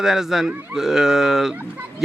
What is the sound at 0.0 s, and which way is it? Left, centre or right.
Speech, centre.